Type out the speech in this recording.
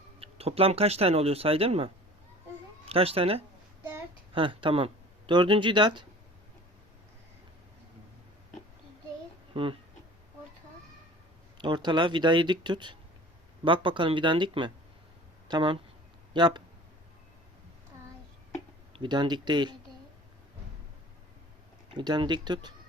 Toplam kaç tane oluyor, saydın mı? Hı hı. Kaç tane? 4. Heh, tamam. Dördüncüyü de at. Değil. Hı. Orta. Ortala, vidayı dik tut. Bak bakalım vidan dik mi? Tamam. Yap. Hayır. Vidan dik değil. Değil. Vidan dik tut.